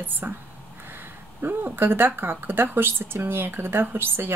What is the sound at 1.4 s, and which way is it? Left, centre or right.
Speech, right.